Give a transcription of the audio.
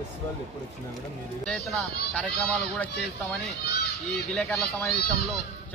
వాళ్ళు ఎప్పుడు వచ్చినా కూడా మీరు పెద్ద ఎత్తున కార్యక్రమాలు కూడా చేస్తామని ఈ విలేకరుల సమావేశంలో.